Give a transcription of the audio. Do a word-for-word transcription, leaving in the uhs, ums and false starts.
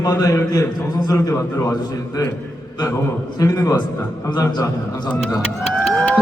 마다 이렇게 정성스럽게 만들어 와주시는데 네, 너무 재밌는 것 같습니다. 감사합니다. 감사합니다.